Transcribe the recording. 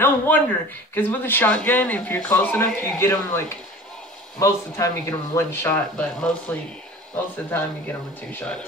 No wonder, because with a shotgun, if you're close enough, you get them, like, most of the time you get them one shot, but most of the time you get them a two shot.